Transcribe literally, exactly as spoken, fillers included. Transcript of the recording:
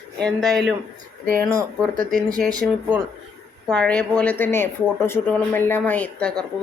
എന്തായാലും രേണു പുറത്തെത്തിയതിനു ശേഷം ഇപ്പോൾ പഴയ പോലെ തന്നെ ഫോട്ടോഷൂട്ടുകളുമെല്ലാമായി തകർക്കുക.